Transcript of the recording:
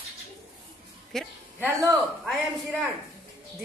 Hello, I am Kiran.